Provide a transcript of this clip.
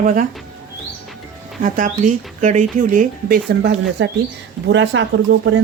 बघा, आता आपली कढई ठेवली आहे बेसन भाजण्यासाठी. भुरा साखर जोपर्यंत.